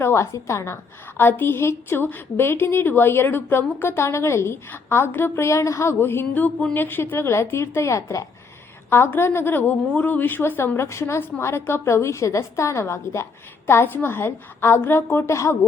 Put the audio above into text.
ಪ್ರವಾಸಿ ತಾಣ. ಅತಿ ಹೆಚ್ಚು ಭೇಟಿ ನೀಡುವ ಎರಡು ಪ್ರಮುಖ ತಾಣಗಳಲ್ಲಿ ಆಗ್ರಾ ಪ್ರಯಾಣ ಹಾಗೂ ಹಿಂದೂ ಪುಣ್ಯಕ್ಷೇತ್ರಗಳ ತೀರ್ಥಯಾತ್ರೆ. ಆಗ್ರಾ ನಗರವು ಮೂರು ವಿಶ್ವ ಸಂರಕ್ಷಣಾ ಸ್ಮಾರಕ ಪ್ರವೇಶದ ಸ್ಥಾನವಾಗಿದೆ: ತಾಜ್ ಮಹಲ್, ಆಗ್ರಾ ಕೋಟೆ ಹಾಗೂ.